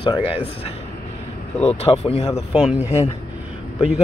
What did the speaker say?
Sorry guys, it's a little tough when you have the phone in your hand, but you're